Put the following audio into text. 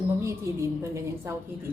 บ่มีที่ดินเพิ่นก็ยังเช่าที่ดิน